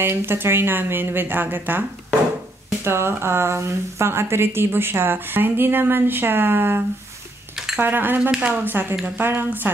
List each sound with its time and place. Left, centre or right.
0.0 s speech: right
7.5 s dishes: centre
7.8 s speech: right
8.3 s speech: centre
8.6 s speech: right